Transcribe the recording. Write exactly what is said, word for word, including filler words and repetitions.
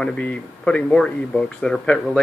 To be putting more ebooks that are pet related.